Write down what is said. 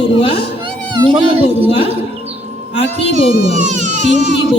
বড়ুয়া, মুনা বড়ুয়া, আকি বড়ুয়া, পিঙ্কি।